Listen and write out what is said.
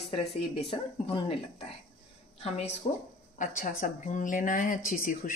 इस तरह से ये बेसन भूनने लगता है। हमें इसको अच्छा सा भून लेना है, अच्छी सी खुशबू।